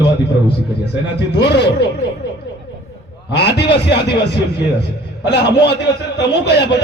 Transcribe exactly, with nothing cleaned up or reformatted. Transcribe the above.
પ્રવૃત્તિ કરી હશે, એનાથી દૂર રહો. આદિવાસી આદિવાસી એમ કહે છે. એટલે હમો આદિવાસી તમો કયા બધા.